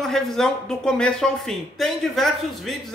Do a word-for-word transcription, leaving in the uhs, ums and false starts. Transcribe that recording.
Uma revisão do começo ao fim. Tem diversos vídeos.